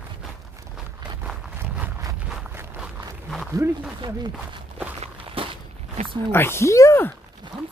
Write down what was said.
Natürlich ist das der Weg. Ah, hier?